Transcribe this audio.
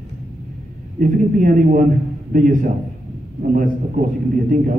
If you can be anyone, be yourself. Unless, of course, you can be a dingo.